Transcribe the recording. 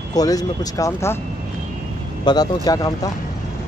College में कुछ काम था, बताता हूँ क्या काम था।